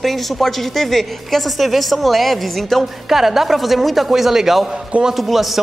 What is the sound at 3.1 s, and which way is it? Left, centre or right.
A man's voice, centre.